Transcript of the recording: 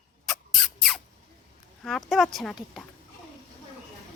হাঁটতে পারছে না ঠিকঠাক।